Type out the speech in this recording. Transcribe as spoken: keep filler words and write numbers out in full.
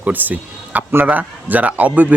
করছি। আপনারা যারা অবিবাহিত।